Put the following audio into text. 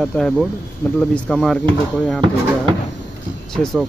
आता है बोर्ड, मतलब इसका मार्किंग देखो यहाँ पे हुआ है 600।